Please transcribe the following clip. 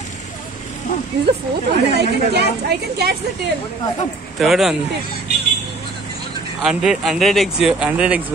This is the fourth one. I can catch the tail. Third one. 100 100x 100x.